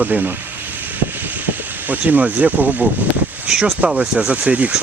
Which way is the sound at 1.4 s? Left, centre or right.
Right.